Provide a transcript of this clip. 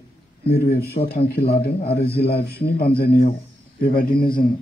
मिरु एबसुआ थांखि लादों आरो जिल्ला एबसुनि बानजायनायाव बेबायदिनो जों।